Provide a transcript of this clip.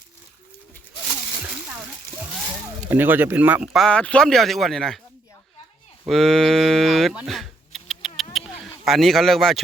อันนี้ก็จะเป็นมะปลาซ้อมเดียวสิอ้วนนี่นะ ปืด อันนี้เขาเรียกว่า